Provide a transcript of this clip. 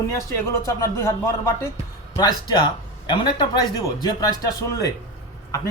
নিয়ে আসছি। এগুলো হচ্ছে আপনার 2 হাত বহরের বাটিক। প্রাইসটা এমন একটা প্রাইস দিব যে প্রাইসটা শুনলে আপনি